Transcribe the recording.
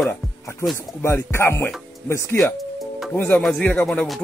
Hatuwezi kukubali kamwe. Umesikia? Tunza mazingira kama unavyo.